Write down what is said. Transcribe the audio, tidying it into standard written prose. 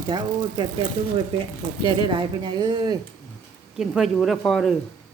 จ้า โอ้ย แปะแปะ ตุ้งเอ้ย แปะ ขอบใจหลายๆ พ่อใหญ่เอ้ย กินเพื่ออยู่เด้อพ่อเด้อ